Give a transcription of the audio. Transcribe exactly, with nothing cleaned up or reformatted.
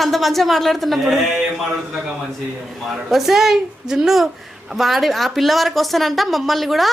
అంత మంచిగా మాట్లాడుతున్నప్పుడు. ఏం మాట్లాడుతున్నాక మంచి మాట్లాడు. వస్తే జున్ను వాడి ఆ పిల్ల వరకు వస్తానంట, మమ్మల్ని కూడా.